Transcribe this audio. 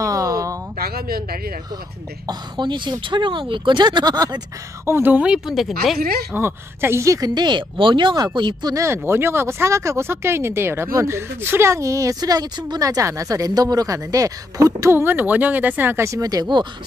이거 나가면 난리 날 것 같은데. 언니 지금 촬영하고 있거든. 어머, 너무 이쁜데 근데? 아, 그래? 자, 이게 근데 원형하고 입구는 원형하고 사각하고 섞여 있는데 여러분 수량이 충분하지 않아서 랜덤으로 가는데 보통은 원형에다 생각하시면 되고.